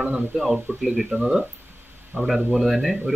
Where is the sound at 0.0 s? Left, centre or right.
Centre.